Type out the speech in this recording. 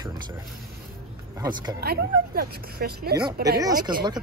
That one's kind of I don't know if that's Christmas, but You know, it is, because look at